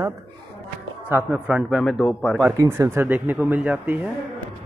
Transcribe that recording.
साथ में फ्रंट में हमें दो पार्किंग सेंसर देखने को मिल जाती है।